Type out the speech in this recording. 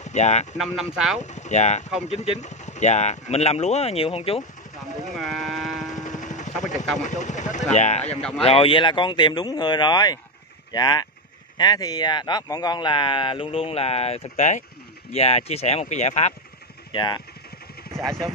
Dạ. 556. Dạ. 099. Dạ. Mình làm lúa nhiều không chú? Làm cũng 60 công. Dạ. Rồi vậy là con tìm đúng người rồi. Dạ. Ha thì đó, bọn con là luôn luôn là thực tế và chia sẻ một cái giải pháp. Dạ. Xả sớm.